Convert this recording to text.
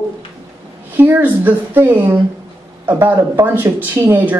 Here's the thing about a bunch of teenagers.